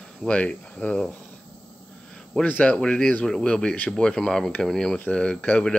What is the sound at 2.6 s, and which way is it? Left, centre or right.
Speech, centre.